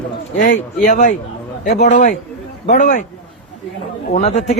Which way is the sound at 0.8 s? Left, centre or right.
Left.